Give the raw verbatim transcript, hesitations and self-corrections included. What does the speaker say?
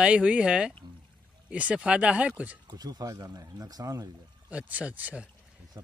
आई हुई है, इससे फायदा है कुछ? कुछ फायदा नहीं है, नुकसान हो गया। अच्छा अच्छा। सब।